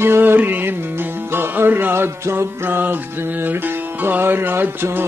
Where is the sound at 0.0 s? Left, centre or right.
Right.